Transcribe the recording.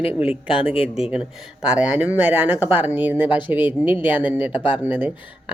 വിളിക്കാമെന്ന് കരുതിയിരിക്കണ്. പറയാനും വരാനൊക്കെ പറഞ്ഞിരുന്നു, പക്ഷെ വരുന്നില്ല എന്ന് തന്നെ കേട്ടോ പറഞ്ഞത്.